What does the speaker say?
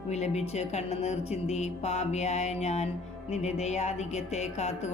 വിലപിച്ച് കണ്ണുനീർ ചിന്തി പാപിയായ ഞാൻ നിന്റെ ദയാധിക്യത്തെ കാത്തു.